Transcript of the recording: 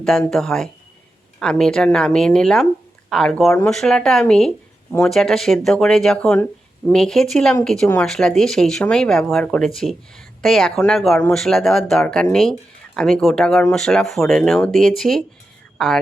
দুর্দান্ত হয়। আমি এটা নামিয়ে নিলাম। আর গরম মশলাটা আমি মোচাটা সেদ্ধ করে যখন মেখেছিলাম কিছু মশলা দিয়ে, সেই সময়ই ব্যবহার করেছি, তাই এখন আর গরম মশলা দেওয়ার দরকার নেই। আমি গোটা গরম মশলা ফোড়নেও দিয়েছি। আর।